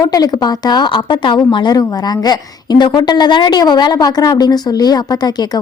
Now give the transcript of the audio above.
ஹோட்டலுக்கு பார்த்தா அப்பத்தாவும் மலரும் வராங்க. இந்த ஹோட்டல்ல தானடி அவ வேலை பார்க்கறா அப்படின்னு சொல்லி அப்பத்தா கேட்க.